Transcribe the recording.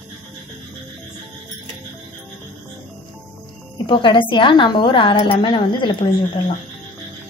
இப்போ கடைசியாக நம்ம ஒரு அரை லெமனை வந்து இதில் புழிஞ்சு விட்டுடலாம்.